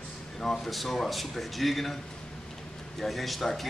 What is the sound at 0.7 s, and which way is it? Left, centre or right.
Speech, centre.